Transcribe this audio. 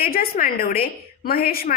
Tejas Mandavade, Mahesh.